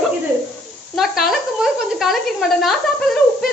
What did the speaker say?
நான் கலக்கும் போது கொஞ்சம் கலக்கிக்க மாட்டேன். நான் சாப்பிடுறதுல உப்பு.